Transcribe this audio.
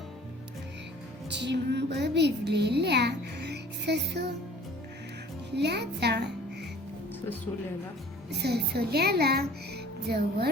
चिंब भिजलेल्या ससोल्याचा ससोल्याला. ससोल्याला जवळ.